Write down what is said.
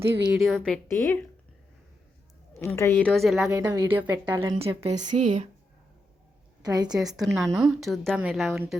Video పెట్టి. ఇంకా ఈరోజు ఎలాగైనా వీడియో పెట్టాలని చెప్పేసి ట్రై చేస్తున్నాను. చూద్దాం ఎలా ఉంటుంది.